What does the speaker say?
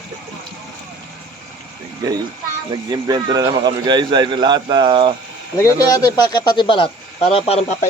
Guys, nag-invento na naman kami guys dahil lahat na Lagay kaya natin pati balat para parang.